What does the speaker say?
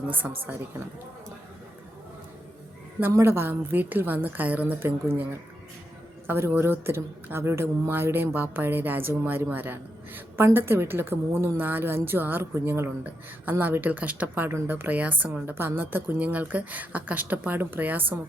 സംസാരിക്കണം. നമ്മുടെ വീട്ടിൽ വന്ന് കയറുന്ന പെൺകുഞ്ഞുങ്ങൾ അവർ ഓരോരുത്തരും അവരുടെ ഉമ്മായുടെയും ബാപ്പായുടെയും രാജകുമാരിമാരാണ്. പണ്ടത്തെ വീട്ടിലൊക്കെ 3ഉം 4ഉം 5ഉം 6 കുഞ്ഞുങ്ങളുണ്ട്. അന്ന് ആ വീട്ടിൽ കഷ്ടപ്പാടുണ്ട്, പ്രയാസങ്ങളുണ്ട്. അപ്പോൾ അന്നത്തെ കുഞ്ഞുങ്ങൾക്ക് ആ കഷ്ടപ്പാടും പ്രയാസവും.